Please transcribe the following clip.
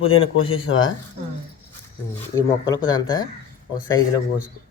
పుదీనా కోసేసావా? ఈ మొక్కలకు అంతా ఒక సైజులో కోసుకో.